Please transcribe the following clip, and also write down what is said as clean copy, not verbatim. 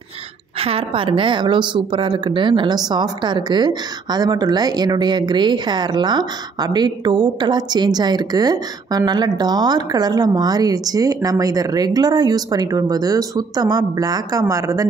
Hair பாருங்கள் எவ்வளோ சூப்பராக இருக்குன்னு, நல்லா சாஃப்டாக இருக்குது. அது மட்டும் இல்லை, என்னுடைய க்ரே ஹேர்லாம் அப்படியே டோட்டலாக சேஞ்ச் ஆகிருக்கு. நல்லா டார்க் கலரில் மாறிடுச்சு. நம்ம இதை ரெகுலராக யூஸ் பண்ணிட்டு வரும்போது சுத்தமாக பிளாக்காக மாறுறதை.